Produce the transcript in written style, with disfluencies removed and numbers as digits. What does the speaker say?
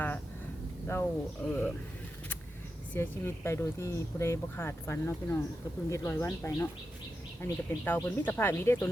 เรา เสียชีวิตไปโดยที่ผู้ใดบ่คาดฝันเนาะพี่น้องก็เพิ่งเฮ็ด100 วันไปเนาะ อันนี้ก็เป็นเตาเพิ่นมีตะภาพอีกเด้ตัว